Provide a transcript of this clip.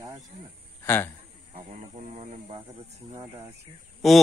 হ্যাঁ, আপন আপন মানে বাঘের সীমাটা আছে। ও।